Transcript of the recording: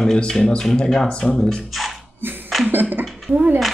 Meio assim, nós estamos arregaçando mesmo. Olha.